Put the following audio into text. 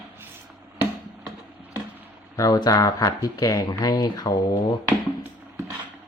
เราจะผัดพริกแกงให้เขา